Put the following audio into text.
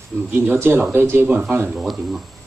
唔見咗遮留低遮嗰人翻嚟攞點啊？